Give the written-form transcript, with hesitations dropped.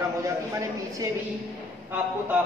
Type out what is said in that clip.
हो जाती है। मैंने पीछे भी आपको।